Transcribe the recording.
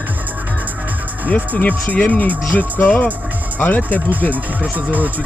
Jest tu nieprzyjemnie i brzydko, ale te budynki, proszę zwrócić.